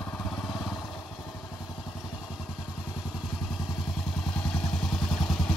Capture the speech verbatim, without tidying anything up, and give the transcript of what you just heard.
(no speech)